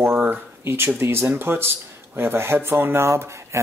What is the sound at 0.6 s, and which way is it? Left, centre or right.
Speech, right.